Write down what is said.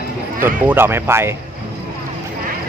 จุดพลุดอกไม้ไฟ